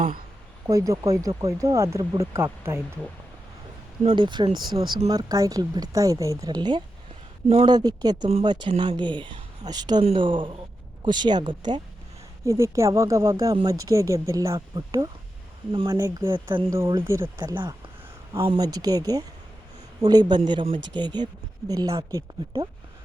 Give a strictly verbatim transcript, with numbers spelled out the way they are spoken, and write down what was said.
ಕೊಯ್ದು ಕೊಯ್ದು ಕೊಯ್ದು ಅದ್ರ ಬುಡಕ್ಕೆ ಹಾಕ್ತಾಯಿದ್ವು. ನೋಡಿ ಫ್ರೆಂಡ್ಸು, ಸುಮಾರು ಕಾಯಿಗಳು ಬಿಡ್ತಾಯಿದೆ ಇದರಲ್ಲಿ. ನೋಡೋದಕ್ಕೆ ತುಂಬ ಚೆನ್ನಾಗಿ ಅಷ್ಟೊಂದು ಖುಷಿಯಾಗುತ್ತೆ. ಇದಕ್ಕೆ ಅವಾಗವಾಗ ಮಜ್ಜಿಗೆಗೆ ಬೆಲ್ಲ ಹಾಕ್ಬಿಟ್ಟು ನಮ್ಮ ಮನೆಗೆ ತಂದು ಉಳಿದಿರುತ್ತಲ್ಲ, ಆ ಮಜ್ಜಿಗೆಗೆ, ಹುಳಿ ಬಂದಿರೋ ಮಜ್ಜಿಗೆಗೆ ಬೆಲ್ಲ ಹಾಕಿಟ್ಬಿಟ್ಟು.